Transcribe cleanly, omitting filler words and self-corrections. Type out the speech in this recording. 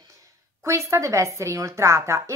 Questa deve essere inoltrata.